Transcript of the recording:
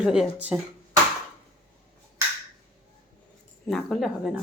হয়ে যাচ্ছে, না করলে হবে না।